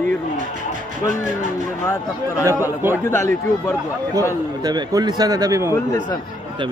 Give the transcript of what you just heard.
كل ما تخطر على بالك موجود على اليوتيوب برضه احتفال. تمام، كل سنة ده بيبقى موجود. كل سنة. تمام.